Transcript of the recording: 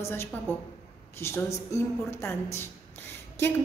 Pa bo, kistons importanti. Ke ku